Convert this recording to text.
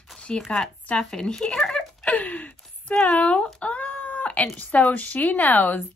She got stuff in here. So, oh, and so she knows.